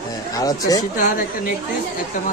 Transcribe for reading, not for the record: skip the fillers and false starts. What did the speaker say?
হ্যাঁ, আর আছে সীতাহার, একটা নেকলেস, একটা।